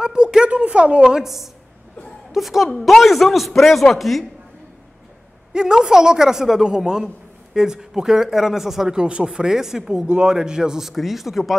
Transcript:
Mas por que tu não falou antes? Tu ficou 2 anos preso aqui e não falou que era cidadão romano. Eles, porque era necessário que eu sofresse por glória de Jesus Cristo, que o